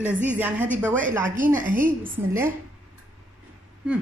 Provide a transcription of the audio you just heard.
لذيذ يعني. هذه بواقي العجينة اهي، بسم الله.